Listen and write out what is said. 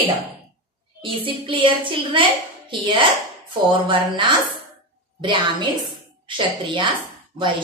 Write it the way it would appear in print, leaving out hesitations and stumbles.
Freedom. Is it clear, children? Here, four varnas: Brahmins, Kshatriyas, Vaishyas.